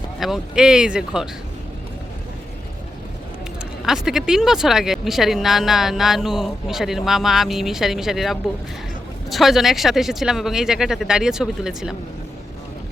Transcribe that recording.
এবং এই যে ঘর, আজ থেকে 3 বছর আগে মিশারির নানা নানু, মিশারির মামা, আমি, মিশারি, মিশারির আব্বু 6 জন একসাথে এসেছিলাম এবং এই জায়গাটাতে দাঁড়িয়ে ছবি তুলেছিলাম।